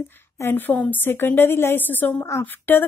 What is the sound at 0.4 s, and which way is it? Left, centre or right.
A woman's voice, left.